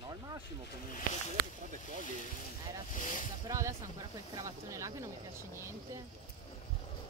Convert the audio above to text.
No, al massimo comunque, dopo 3 decolli. Era tesa, però adesso ancora quel cravattone là che non mi piace niente.